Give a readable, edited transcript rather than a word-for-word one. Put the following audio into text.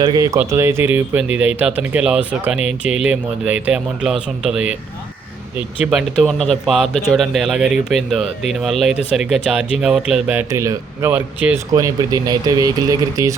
ఈ కొత్తది అయితే ఇరిగిపోయింది. ఇది అయితే అతనికే లాస్, కానీ ఏం చేయలేము. ఇది అయితే అమౌంట్ లాస్ ఉంటుంది. తెచ్చి బండితో ఉన్నది పాత చూడండి ఎలా కరిగిపోయిందో. దీనివల్ల అయితే సరిగ్గా ఛార్జింగ్ అవ్వట్లేదు బ్యాటరీలు. ఇంకా వర్క్ చేసుకొని ఇప్పుడు దీన్ని అయితే వెహికల్ దగ్గర.